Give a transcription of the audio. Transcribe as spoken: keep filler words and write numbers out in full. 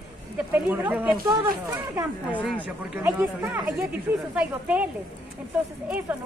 De peligro, que todos salgan, pues. Ahí está, hay edificios, hay hoteles. Entonces eso no.